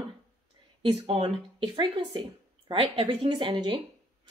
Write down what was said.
Is on a frequency, right? Everything is energy.